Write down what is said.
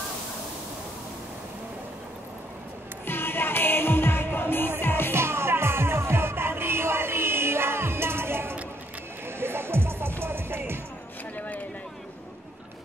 En una cornisa. Vale, vale, la.